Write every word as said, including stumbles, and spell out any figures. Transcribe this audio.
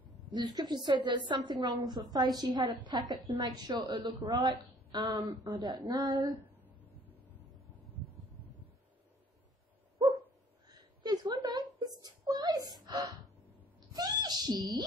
The description said there's something wrong with her face. She had a packet to make sure it looked right. Um, I don't know. Whew. There's one eye, there's two eyes. There she